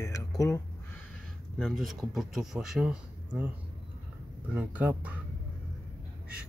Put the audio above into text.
Acolo. Le-am dus cu burtuful așa, da? Până în cap. Și